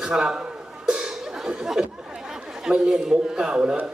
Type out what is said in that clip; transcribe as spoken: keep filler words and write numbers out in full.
ครับ ไม่เล่นมุกเก่าแล้ว